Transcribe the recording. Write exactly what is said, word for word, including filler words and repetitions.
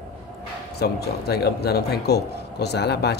Dòng dành âm dàn âm thanh cổ có giá là ba.